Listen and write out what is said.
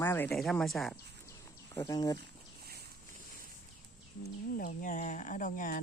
มาไว้ในธรรมชาติ ก็เงิด ดอกหญ้าเอาดอกหญ้า